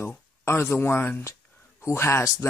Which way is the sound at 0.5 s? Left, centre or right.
Left.